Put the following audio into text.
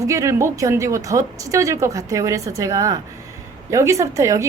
무게를 못 견디고 더 찢어질 것 같아요. 그래서 제가 여기서부터 여기.